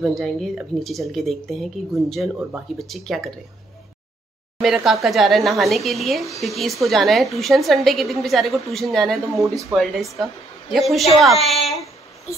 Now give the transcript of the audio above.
बन जाएंगे। अभी नीचे चल के देखते हैं कि गुंजन और बाकी बच्चे क्या कर रहे हैं। मेरा काका जा रहा है नहाने के लिए, क्योंकि इसको जाना है ट्यूशन। संडे के दिन बेचारे को ट्यूशन जाना है, तो मूड स्पॉइल्ड है इसका। ये खुश हो आप?